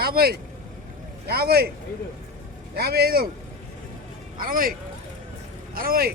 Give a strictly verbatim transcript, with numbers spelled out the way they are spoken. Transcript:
యాభై, యాభై, యాభై ఐదు, అరవై, అరవై.